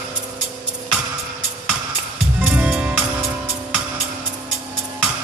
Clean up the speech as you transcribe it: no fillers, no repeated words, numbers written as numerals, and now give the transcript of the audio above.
(no speech)